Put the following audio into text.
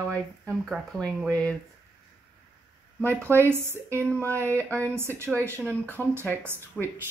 I am grappling with my place in my own situation and context, which